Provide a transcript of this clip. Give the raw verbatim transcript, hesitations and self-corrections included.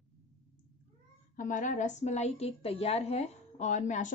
हमारा रसमलाई केक तैयार है और मैं आशा।